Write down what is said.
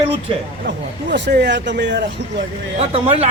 જ છે. હોતું હશે યાર, તમે યાર આવું કહો છો યાર. આ તમારી.